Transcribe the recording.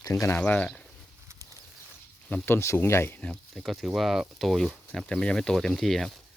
ถึงขนาดว่า ลำต้นสูงใหญ่นะครับ แต่ก็ถือว่าโตอยู่นะครับ แต่ยังไม่โตเต็มที่นะครับ